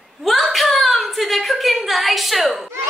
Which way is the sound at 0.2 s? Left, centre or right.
Centre.